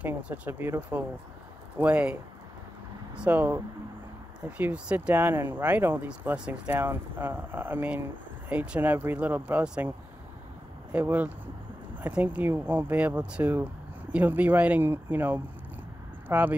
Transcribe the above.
In such a beautiful way. So if you sit down and write all these blessings down, I mean, each and every little blessing, it will, I think you won't be able to, you'll be writing, probably.